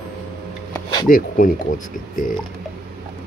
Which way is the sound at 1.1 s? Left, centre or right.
Left.